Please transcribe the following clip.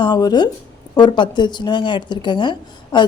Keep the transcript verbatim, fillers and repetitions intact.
நான் ஒரு ஒரு பத்து சின்ன வெங்காயம் எடுத்திருக்கேங்க. அது.